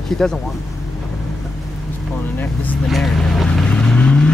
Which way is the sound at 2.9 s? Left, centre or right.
Centre.